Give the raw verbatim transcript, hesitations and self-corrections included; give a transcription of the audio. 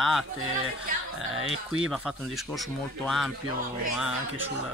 Eh, e qui va fatto un discorso molto ampio anche sul,